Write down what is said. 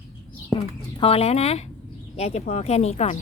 พอแล้วนะ ยายจะพอแค่นี้ก่อน